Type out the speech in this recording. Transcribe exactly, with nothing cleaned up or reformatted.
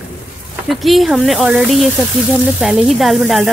क्योंकि हमने ऑलरेडी ये सब चीज़ें हमने पहले ही दाल में डाल।